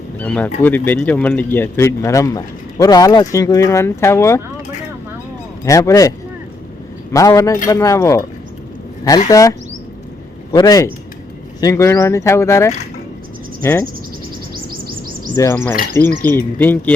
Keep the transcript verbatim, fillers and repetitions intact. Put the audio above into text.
અમારે પૂરી બેન જો મંડી ગયા ધૂળમાં રમવા. પૂરો હાલો, ચીંકુ વીણવા નથી આવો? હે પૂરે, માવો નથી બનાવો? હાલ તો પૂરે, ચીંકુ વીણવા નથી આવું તારે? હે, જો અમારે પિંકી ને પિંકી.